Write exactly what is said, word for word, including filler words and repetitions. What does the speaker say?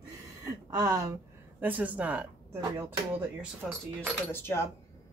Um, this is not the real tool that you're supposed to use for this job.